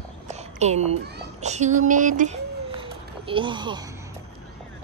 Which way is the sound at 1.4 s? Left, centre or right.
Centre.